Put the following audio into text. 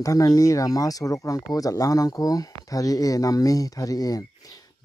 An·tangtangni rama sorokrangko, jal·angrangko tarie, name tarie.